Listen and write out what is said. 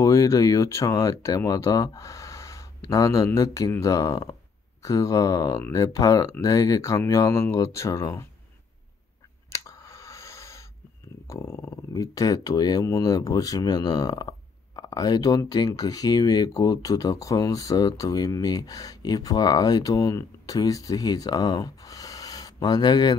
호의를 요청할 때마다 나는 느낀다. 그가 내게 강요하는 것처럼. 그 밑에 또 예문을 보시면은 I don't think he will go to the concert with me if I don't twist his arm. 만약에.